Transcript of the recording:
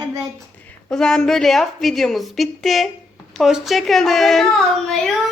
Evet. O zaman böyle yap. Videomuz bitti. Hoşçakalın. Abone olmayı.